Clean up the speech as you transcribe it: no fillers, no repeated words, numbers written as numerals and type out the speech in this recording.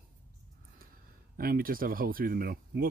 And we just have a hole through the middle. What